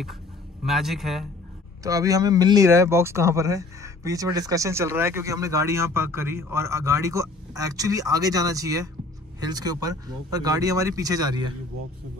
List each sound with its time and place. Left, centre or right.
0.7 s a man's voice: centre
1.8 s speech: centre